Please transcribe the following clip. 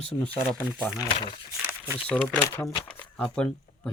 नुसार आपण पाहणार आहोत. तर सर्वप्रथम आपण.